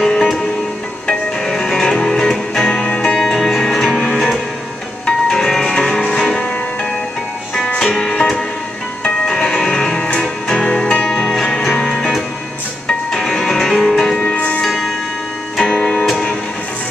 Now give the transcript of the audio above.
(no speech)